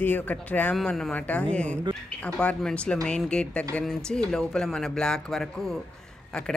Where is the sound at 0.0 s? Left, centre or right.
Left.